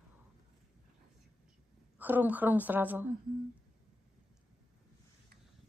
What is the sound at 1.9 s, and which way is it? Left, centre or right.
A woman's voice, centre.